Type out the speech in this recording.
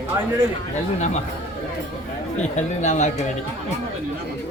ಎಲ್ಲರೂ ನಾಮ, ಎಲ್ಲರೂ ನಾಮ ಹಾಕಿ ರೆಡಿ.